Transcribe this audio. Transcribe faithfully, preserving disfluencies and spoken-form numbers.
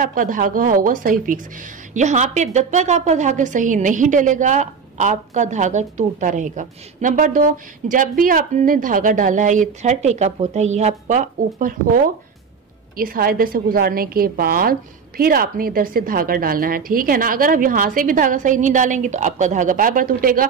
आपका धागा होगा सही फिक्स। यहाँ पे जब तक आपका धागा सही नहीं डलेगा आपका धागा टूटता रहेगा। नंबर दो, जब भी आपने धागा डाला है, ये thread take up होता है, ये आपका ऊपर हो, ये सारे इधर से गुजारने के बाद फिर आपने इधर से धागा डालना है, ठीक है ना। अगर आप यहाँ से भी धागा सही नहीं डालेंगे तो आपका धागा बार बार टूटेगा।